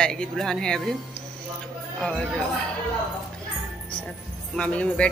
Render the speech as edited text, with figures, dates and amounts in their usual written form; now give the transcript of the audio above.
आएगी, दुल्हन है अभी। और सब मामी में बैठ।